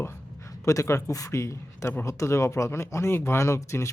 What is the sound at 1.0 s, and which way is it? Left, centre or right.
Speech, left.